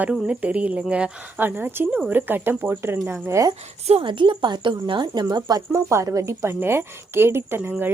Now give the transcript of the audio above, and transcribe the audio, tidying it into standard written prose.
வரும்னு தெரியலங்க. ஆனால் சின்ன ஒரு கட்டம் போட்டிருந்தாங்க. ஸோ அதில் பார்த்தோம்னா நம்ம பத்மா பார்வதி பண்ண கேடித்தனங்கள்.